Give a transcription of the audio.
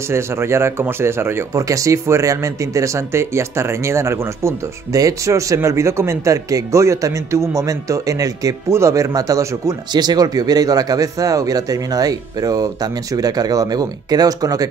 Se desarrollara como se desarrolló, porque así fue realmente interesante y hasta reñida en algunos puntos. De hecho, se me olvidó comentar que Gojo también tuvo un momento en el que pudo haber matado a Sukuna. Si ese golpe hubiera ido a la cabeza, hubiera terminado ahí, pero también se hubiera cargado a Megumi. Quedaos con lo que